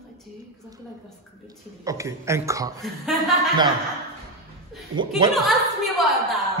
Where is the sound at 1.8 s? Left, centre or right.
Centre.